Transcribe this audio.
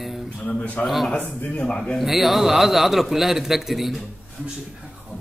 أنا مش عارف، أنا حاسس الدنيا معجنه. هي العضلة كلها retracted يعني. مش شايفين حاجة خالص.